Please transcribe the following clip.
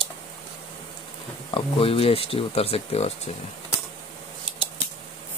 अब कोई भी एसटी उतर सकते हो अच्छे से।